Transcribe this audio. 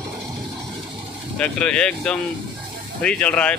Tractor एकदम free चल रहा है।